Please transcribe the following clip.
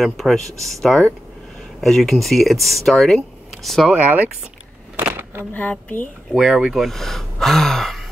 And press start. As you can see, it's starting. So, Alex, I'm happy. Where are we going?